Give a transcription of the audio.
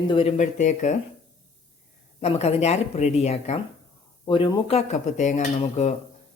വെന്ത് വരുമ്പോഴത്തേക്ക് നമുക്കതിന്റെ അരപ്പ് റെഡിയാക്കാം. ഒരു 3/4 കപ്പ് തേങ്ങ നമുക്ക്